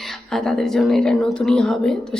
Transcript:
আর তাদের জন্য এটা নতুনই হবে। তো।